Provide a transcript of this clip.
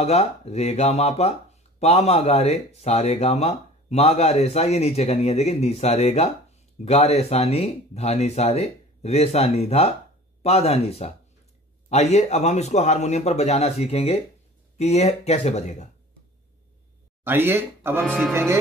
गा रे गा मा पा, पा मा गा रे सा रे गा मा, मा गा रे सा, ये नीचे का नहीं है, देखिए नी सा रे गा, गा रे सा नी, धा नी सा रे, रे सा नी धा, पा धा नी सा। आइए अब हम इसको हारमोनियम पर बजाना सीखेंगे कि यह कैसे बजेगा। आइए अब हम सीखेंगे।